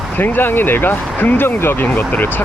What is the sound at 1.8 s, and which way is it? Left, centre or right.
Speech, left.